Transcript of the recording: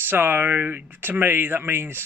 So to me, that means